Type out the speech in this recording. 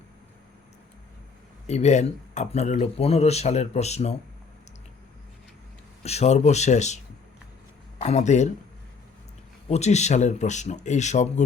Even আপনার হলো 15 সালের প্রশ্ন, সর্বশেষ আমাদের 25 সালের প্রশ্ন, এই সবগুলো।